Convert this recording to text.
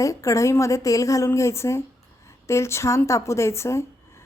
कढईमध्ये तेल घालून घ्यायचं आहे. तेल छान तापू द्यायचं आहे.